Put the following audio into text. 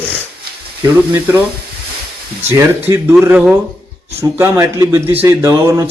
ખેડૂત મિત્રો, ઝેરથી દૂર રહો. શું કામ આટલી બધી છે દવાઓનો?